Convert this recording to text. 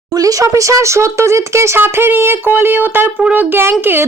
Police officer সত্যজিৎকে সাথে নিয়ে কলি ও তার পুরো গ্যাংকে।